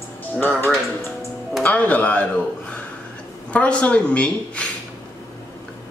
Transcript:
Not really. I ain't gonna lie though. Personally, me,